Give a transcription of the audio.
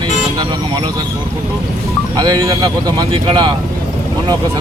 ఈ సందర్భంగా మరోసారి కోరుకుంటూ, అదేవిధంగా కొంతమంది ఇక్కడ మొన్న ఒక